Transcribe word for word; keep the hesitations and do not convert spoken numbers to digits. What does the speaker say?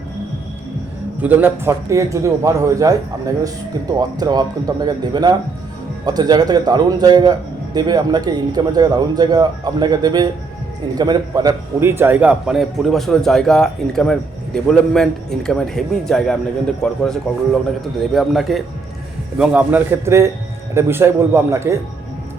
যদি আপনার forty eight যদি ওভার হয়ে যায়, আপনাকে কিন্তু অর্থের অভাব কিন্তু আপনাকে দেবে না। অর্থের জায়গা থেকে দারুণ জায়গা দেবে আপনাকে, ইনকামের জায়গা দারুণ জায়গা আপনাকে দেবে। ইনকামের মানে পুরি জায়গা, মানে পরিভাষার জায়গা, ইনকামের ডেভেলপমেন্ট, ইনকামের হেভি জায়গা আপনাকে কিন্তু কর্কট রাশি, কর্কট লগ্নের ক্ষেত্রে দেবে আপনাকে। এবং আপনার ক্ষেত্রে একটা বিষয় বলবো আপনাকে।